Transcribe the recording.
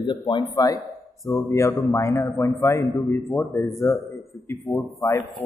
Is a 0.5. So we have to minus 0.5 into V4, there is a 54 54.